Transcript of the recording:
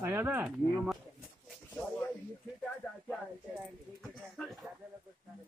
याद है?